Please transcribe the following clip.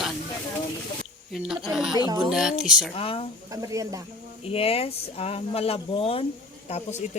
Yung naka-abo na t-shirt. Pamerienda. Yes, Malabon. Tapos ito.